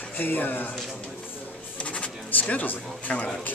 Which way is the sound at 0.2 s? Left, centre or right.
Left.